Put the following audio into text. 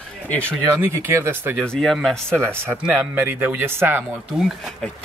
És ugye a Niki kérdezte, hogy ez ilyen messze lesz. Hát nem, mert ide ugye számoltunk egy.